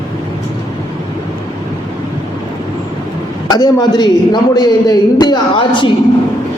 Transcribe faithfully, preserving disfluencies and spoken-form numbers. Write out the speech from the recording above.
அதே மாதிரி நம்முடைய இந்த இந்திய ஆட்சி.